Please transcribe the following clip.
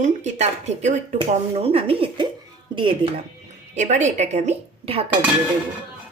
কি তার থেকেও একটু কম নুন আমি এতে দিয়ে দিলাম। এবারে এটাকে আমি ঢাকা দিয়ে দেব।